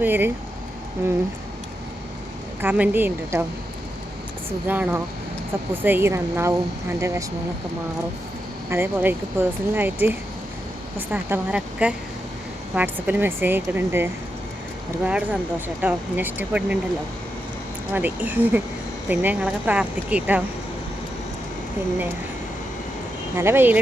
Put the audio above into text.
പേര് കമൻറ്റ് ചെയ്യുന്നുണ്ട് കേട്ടോ, സുഖമാണോ, സപ്പോസ് ഈ നന്നാവും, എന്റെ വിഷമങ്ങളൊക്കെ മാറും. അതേപോലെ എനിക്ക് പേഴ്സണലായിട്ട് ഇപ്പോൾ താത്തമാരൊക്കെ വാട്സപ്പിൽ മെസ്സേജ് അയക്കുന്നുണ്ട്. ഒരുപാട് സന്തോഷം കേട്ടോ, എന്നെ ഇഷ്ടപ്പെടുന്നുണ്ടല്ലോ, മതി. പിന്നെ ഞങ്ങളൊക്കെ പ്രാർത്ഥിക്കും കേട്ടോ. പിന്നെ നല്ല വെയിൽ.